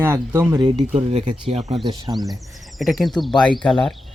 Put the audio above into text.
একদম রেডি করে রেখেছি আপনাদের সামনে। এটা কিন্তু বাই কালার।